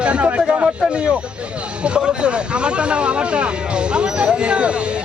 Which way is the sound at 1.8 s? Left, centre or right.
Right.